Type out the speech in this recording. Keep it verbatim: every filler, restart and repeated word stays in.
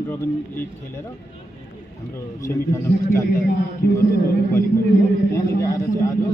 Robin लिग खेलेर हाम्रो semi फाइनलको चारवटा टिमहरू क्वालिफाई भयो। त्यहाँदेखि आएर चाहिँ आज।